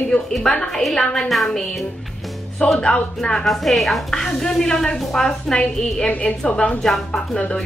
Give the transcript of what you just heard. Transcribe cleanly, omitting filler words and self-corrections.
Yung iba na kailangan namin, sold out na kasi ang aga nilang nagbukas, 9 a.m. and sobrang jam-pack na daw.